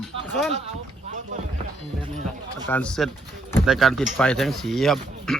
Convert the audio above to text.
การเซตในการติดไฟแสงสีครับ